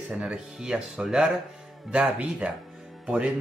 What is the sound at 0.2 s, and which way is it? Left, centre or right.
Speech, centre.